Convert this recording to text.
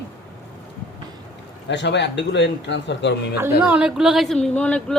সবাই আড্ডিগুলো ট্রান্সফার করো মিমের। আলিমা অনেকগুলো খাইছে, মিমা অনেকগুলো।